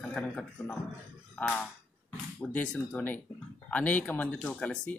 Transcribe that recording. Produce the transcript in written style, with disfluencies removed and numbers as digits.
కంకణం కట్టుకున్నాం. ఆ ఉద్దేశంతోనే అనేక మందితో కలిసి.